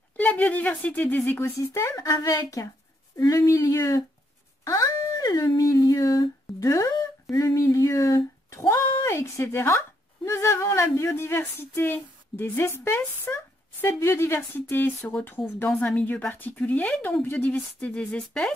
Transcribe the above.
La biodiversité des écosystèmes avec le milieu 1, le milieu 2, le milieu 3, etc. Nous avons la biodiversité des espèces. Cette biodiversité se retrouve dans un milieu particulier, donc biodiversité des espèces.